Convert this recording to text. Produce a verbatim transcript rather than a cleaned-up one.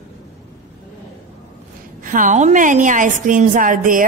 How many ice creams are there?